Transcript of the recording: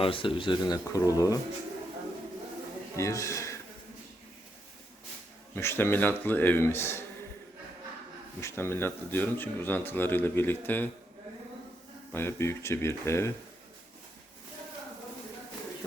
Arsa üzerine kurulu bir müştemilatlı evimiz. Müştemilatlı diyorum çünkü uzantılarıyla birlikte baya büyükçe bir ev.